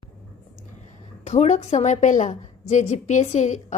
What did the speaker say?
થોડોક સમય પહેલાં જે જીપીએસસી.